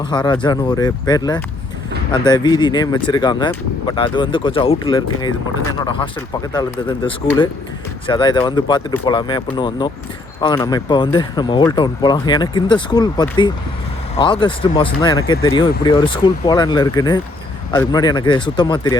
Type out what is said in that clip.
மகாராஜான்னு ஒரு பேரில் அந்த வீதி நேம் வச்சுருக்காங்க. பட் அது வந்து கொஞ்சம் அவுட்டில் இருக்குங்க. இது மட்டும் தான் என்னோடய ஹாஸ்டல் பக்கத்தால் இருந்தது இந்த ஸ்கூலு. சரி, அதான் இதை வந்து பார்த்துட்டு போகலாமே அப்படின்னு வந்தோம். வாங்க நம்ம இப்போ வந்து நம்ம ஓல்ட் டவுன் போகலாம். எனக்கு இந்த ஸ்கூல் பற்றி ஆகஸ்ட் மாதம் தான் எனக்கே தெரியும் இப்படி ஒரு ஸ்கூல் போலாண்டில் இருக்குன்னு. அதுக்கு முன்னாடி எனக்கு சுத்தமாக தெரியாது.